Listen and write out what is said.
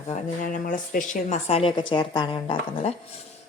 നമ്മൾ സ്പെഷ്യൽ മസാലയൊക്കെ ചേർത്താണ് ഉണ്ടാക്കുന്നത്.